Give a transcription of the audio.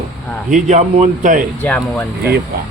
ही जामवंत आहे. जामवंत. हे पहा.